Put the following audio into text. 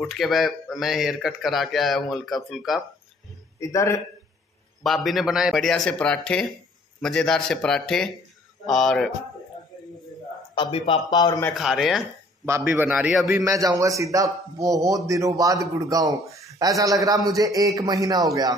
उठ के मैं हेयर कट करा के आया हूँ हल्का फुल्का। इधर भाभी ने बनाए बढ़िया से पराठे, मज़ेदार से पराठे, और अभी पापा और मैं खा रहे हैं, भाभी बना रही है। अभी मैं जाऊंगा सीधा बहुत दिनों बाद गुड़गांव, ऐसा लग रहा मुझे एक महीना हो गया।